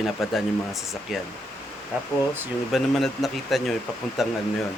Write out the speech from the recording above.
Pinapadaan yung mga sasakyan. Tapos, yung iba naman at nakita nyo, papuntang ano yun.